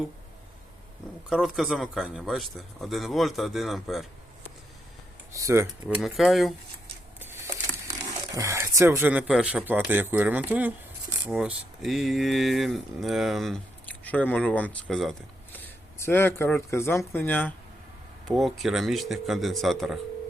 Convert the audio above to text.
Ну, коротке замикання, бачите? 1 вольт, 1 ампер. Все, вимикаю. Це вже не перша плата, яку я ремонтую. Ось. І що я можу вам сказати? Це коротке замкнення по керамічних конденсаторах.